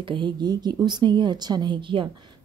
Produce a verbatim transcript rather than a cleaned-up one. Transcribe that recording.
कहेगी कि उसने ये अच्छा नहीं किया।